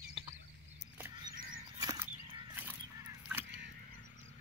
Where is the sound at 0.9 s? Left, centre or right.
Centre.